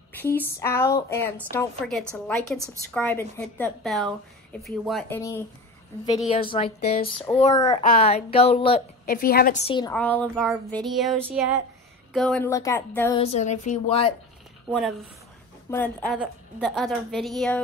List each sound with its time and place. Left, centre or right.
0.2 s a woman's voice: centre
2.9 s a woman's voice: centre
13.2 s a woman's voice: left
15.7 s a woman's voice: centre